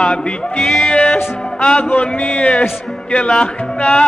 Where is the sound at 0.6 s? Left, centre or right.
Centre.